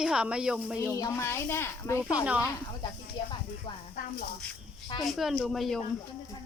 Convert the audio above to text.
นี่ค่ะมะยมมะยม เอาไม้น่ะ ดูพี่น้อง เอามาจากพี่เจี๊ยบอะดีกว่า ตามเหรอ เพื่อนๆดูมะยม